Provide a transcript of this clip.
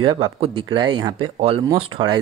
आपको दिख रहा है यहाँ पे ऑलमोस्ट।